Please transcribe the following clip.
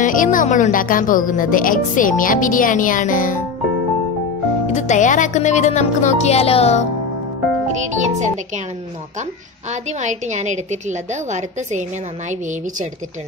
ഇന്ന് നമ്മൾ ഉണ്ടാക്കാൻ പോകുന്നത് എഗ് സേമിയ ബിരിയാണിയാണ്. ഇത് തയ്യാറാക്കുന്ന വിധം നമുക്ക് നോക്കിയാലോ. ഇൻഗ്രീഡിയൻസ് എന്തൊക്കെയാണെന്ന് നോക്കാം. ആദ്യമായിട്ട് ഞാൻ എടുത്തിട്ടുള്ളത് വറുത്ത സേമിയ നന്നായി വേവിച്ചെടുത്തിട്ടുണ്ട്.